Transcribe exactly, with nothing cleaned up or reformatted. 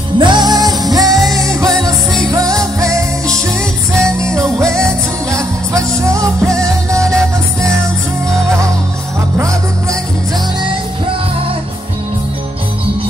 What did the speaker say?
Night, when I see her face, she take me away tonight. Special friend, I never stand too long. I probably break it down and cry.